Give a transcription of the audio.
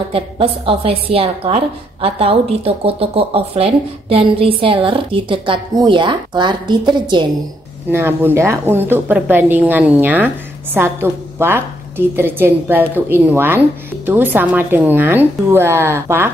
Marketplace official Klar atau di toko-toko offline dan reseller di dekatmu ya, Klar Deterjen. Nah Bunda, untuk perbandingannya, satu pak deterjen bal 2 in 1 itu sama dengan 2 pak.